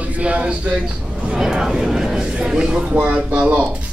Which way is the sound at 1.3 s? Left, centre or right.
Centre.